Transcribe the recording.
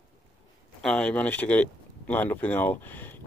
I managed to get it lined up in the hole.